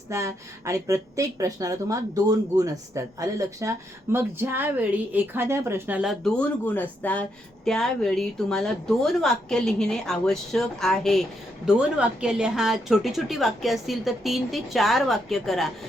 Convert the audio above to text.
असतात आणि प्रत्येक प्रश्नाला तुम्हाला 2 गुण असतात. आलं लक्षात? मग ज्यावेळी एखाद्या प्रश्नाला 2 गुण असतात, त्यावेळी तुम्हाला 2 वाक्य लिहिणे आवश्यक आहे. 2 वाक्य लिहा. छोटी छोटी वाक्य असतील तर 3 ते 4 वाक्य करा.